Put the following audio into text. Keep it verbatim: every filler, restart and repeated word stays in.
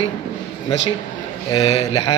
ماشي. آه لحد.